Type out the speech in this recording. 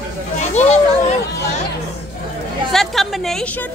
Is that combination?